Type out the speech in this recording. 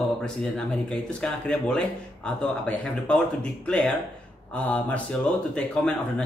Bahwa Presiden Amerika itu sekarang akhirnya boleh atau apa ya, have the power to declare martial law to take command of the.